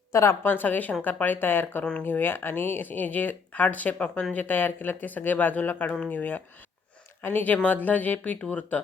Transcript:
तर आपण सगळे शंकरपाळी तयार करून घेऊया आणि हे जे हार्ट शेप आपण जे तयार केलं ते सगळे बाजूला काढून घेऊया आणि जे मधलं जे पीठ उरतं.